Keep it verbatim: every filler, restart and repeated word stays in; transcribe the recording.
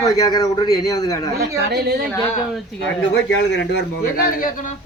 போய் கேட்கறத விட்டுட்டு என்னைய வந்து கேட்டா. நீங்க கடையிலே தான் கேட்கணும்னு வச்சுக்க. அங்கே போய் கேளுங்க, ரெண்டு பேரும் போங்க. என்னன்னு கேட்கணும்?